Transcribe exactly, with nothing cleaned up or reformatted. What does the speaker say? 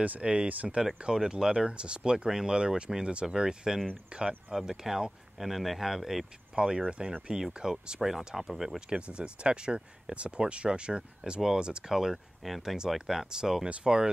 Is a synthetic coated leather. It's a split grain leather, which means it's a very thin cut of the cow, and then they have a polyurethane or P U coat sprayed on top of it, which gives it its texture, its support structure, as well as its color and things like that. So as far as